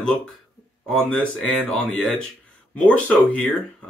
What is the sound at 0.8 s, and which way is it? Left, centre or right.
Speech, centre.